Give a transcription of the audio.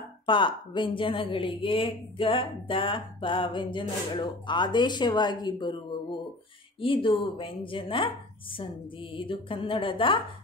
ಪ ವ್ಯಂಜನಗಳಿಗೆ ಗ, ದ, ಬ ವ್ಯಂಜನಗಳು ಆದೇಶವಾಗಿ ಬರುವವು. ಇದು ವ್ಯಂಜನ ಸಂಧಿ. ಇದು ಕನ್ನಡದ.